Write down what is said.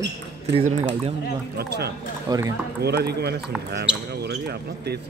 3-0 निकाल दिया हमने। अच्छा। और क्या। वोरा जी को मैंने समझाया, मैंने कहा वोरा जी आप ना तेज।